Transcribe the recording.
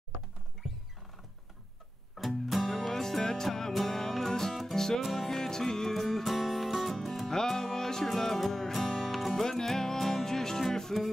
There was that time when I was so good to you. I was your lover, but now I'm just your fool.